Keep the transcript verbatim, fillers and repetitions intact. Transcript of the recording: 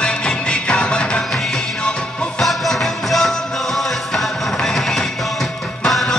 Mi indicava il cammino, un falco che un giorno è stato ferito, ma non